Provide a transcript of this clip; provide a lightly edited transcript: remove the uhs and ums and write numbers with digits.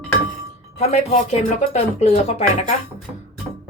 ถ้าไม่พอเค็มเราก็เติมเกลือเข้าไปนะคะ